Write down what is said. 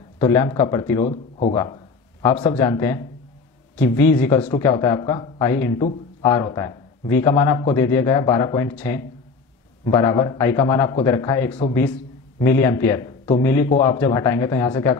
तो लैंप का प्रतिरोध होगा। आप सब जानते हैं कि V is equals to क्या होता है आपका I into R होता है। V का मान आपको दे दिया गया है 12.6 बराबर I का मान आपको दे रखा है 120 मिली एम्पियर। तो मिली को आप जब हटाएंगे तो यहाँ से क्या